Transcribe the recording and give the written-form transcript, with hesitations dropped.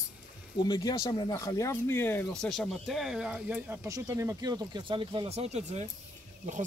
הוא מגיע שם לנחל יבניאל, עושה שם תה, פשוט אני מכיר אותו כי יצא לי כבר לעשות את זה. וחוזר.